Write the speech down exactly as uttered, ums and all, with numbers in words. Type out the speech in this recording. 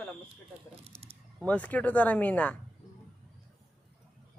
Mosquito ಥರ ಮೀನಾ.